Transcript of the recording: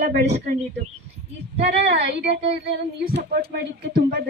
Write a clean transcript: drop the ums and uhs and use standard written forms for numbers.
ಬೆಳೆಸ್ಕೊಂಡಿದ್ದು. ಈ ಥರ ಐಡಿಯಾಗಳೆಲ್ಲ ನೀವು ಸಪೋರ್ಟ್ ಮಾಡಿದ್ದಕ್ಕೆ ತುಂಬ.